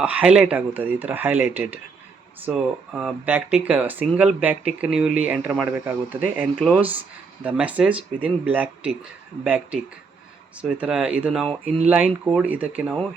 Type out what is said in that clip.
Highlight ಆಗುತ್ತದೆ ಈ ಥರ highlighted. So backtick, single backtick ನೀವು ಇಲ್ಲಿ ಎಂಟರ್ ಮಾಡಬೇಕಾಗುತ್ತದೆ. Enclose the message within backtick. So ಈ ಥರ ಇದು ನಾವು ಇನ್ಲೈನ್ ಕೋಡ್ ಇದಕ್ಕೆ ನಾವು.